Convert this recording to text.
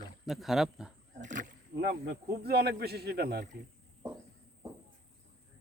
না, খারাপ না। না, খুব যে অনেক বেশি সেটা না আর কি।